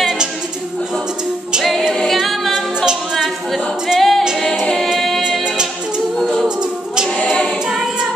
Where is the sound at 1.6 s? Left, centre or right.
Centre.